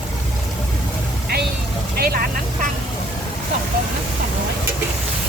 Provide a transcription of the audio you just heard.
ไอ้ร้านนั้นสั่งสองกล่องนะ200